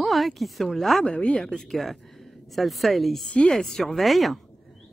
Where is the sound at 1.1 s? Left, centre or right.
Left.